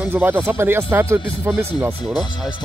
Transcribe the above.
Und so weiter. Das hat man in der ersten Halbzeit ein bisschen vermissen lassen, oder? Das heißt